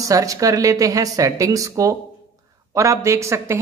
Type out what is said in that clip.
Search कर लेते हैं सेटिंग्स को और आप देख सकते हैं।